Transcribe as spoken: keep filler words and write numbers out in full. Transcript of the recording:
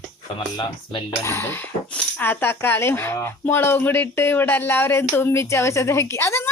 ഇപ്പൊ നല്ല സ്മെല്ല് വന്നിട്ടുണ്ട്. ആ തക്കാളിയും മുളകും കൂടി ഇട്ട് ഇവിടെ എല്ലാവരെയും തുമ്മിച്ച് അവശതയാക്കി. അതും.